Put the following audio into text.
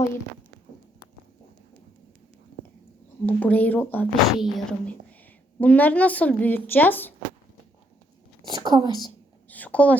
Hayır. Bu brainrotlar bir şey yaramıyor. Bunları nasıl büyüteceğiz? Su kovası. Su kovası.